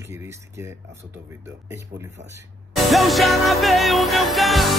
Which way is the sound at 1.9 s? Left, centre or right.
Right.